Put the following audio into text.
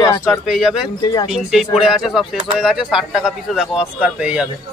Oscar পেয়ে যাবে, তিনটেই পড়ে আছে, সব শেষ হয়ে গেছে। 60 টাকা পিসে দেখো অস্কার পেয়ে যাবে।